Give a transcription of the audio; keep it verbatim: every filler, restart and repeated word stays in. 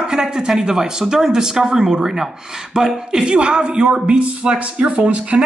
Connected to any device. So they're in discovery mode right now. But if you have your Beats Flex earphones connected